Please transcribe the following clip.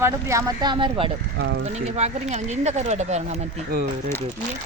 இப்படி அமர்த்த அமர்பாடு. இப்போ நீங்கள் பார்க்குறீங்க, இந்த கருவாட்டை பாருங்க அமர்த்தி. ஓ, ரைட். இங்கே.